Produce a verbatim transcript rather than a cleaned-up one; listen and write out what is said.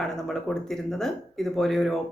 നമ്മൾ കൊടുത്തിരുന്നത്. ഇതുപോലെ ഒരു.